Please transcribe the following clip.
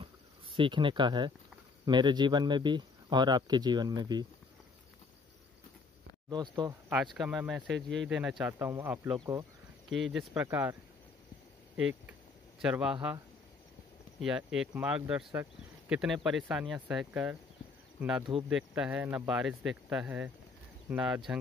सीखने का है, मेरे जीवन में भी और आपके जीवन में भी। दोस्तों, आज का मैं मैसेज यही देना चाहता हूँ आप लोग को कि जिस प्रकार एक चरवाहा या एक मार्गदर्शक कितने परेशानियाँ सहकर ना धूप देखता है, ना बारिश देखता है, ना झंग।